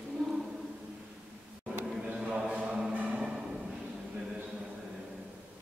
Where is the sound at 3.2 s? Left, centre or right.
Centre.